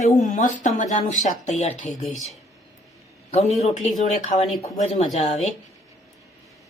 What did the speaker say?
એવું મસ્ત મજાનું શાક તૈયાર થઈ ગયું છે. ઘઉંની રોટલી જોડે ખાવાની ખૂબ જ મજા આવે.